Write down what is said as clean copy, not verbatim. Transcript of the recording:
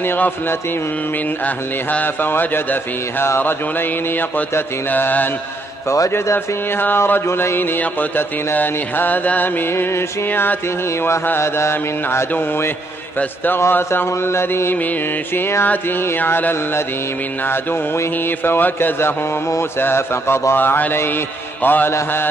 غفلة من أهلها فوجد فيها رجلين يقتتلان، هذا من شيعته وهذا من عدوه، فاستغاثه الذي من شيعته على الذي من عدوه فوكزه موسى فقضى عليه. قال.